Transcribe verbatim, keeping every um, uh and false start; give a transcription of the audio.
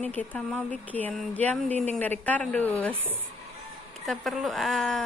Ini kita mau bikin jam dinding dari kardus. Kita perlu uh,